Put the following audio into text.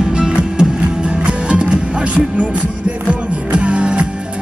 Až jednou přijde volný.